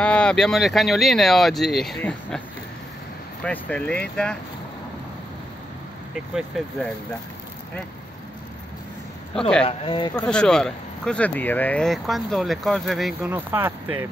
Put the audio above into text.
Ah, abbiamo le cagnoline oggi. Sì. Questa è Leda e questa è Zelda. Ok, allora, professore. Cosa dire? Quando le cose vengono fatte